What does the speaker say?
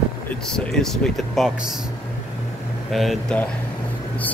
It's an insulated box, and.